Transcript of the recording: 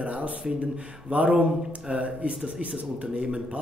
Herausfinden, warum ist das Unternehmen